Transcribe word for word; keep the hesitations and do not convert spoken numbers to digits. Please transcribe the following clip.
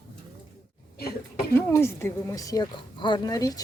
Ну, ось дивимось, як гарна річ.